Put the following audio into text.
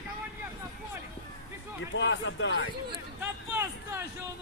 И пас отдай. Да пас дай же он.